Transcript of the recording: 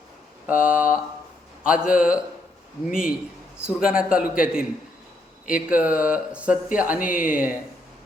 आज मी सुरगाणा तालुक्यातील एक सत्य आणि